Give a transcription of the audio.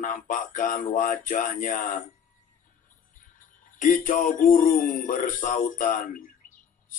Menampakkan wajahnya. Kicau burung bersautan.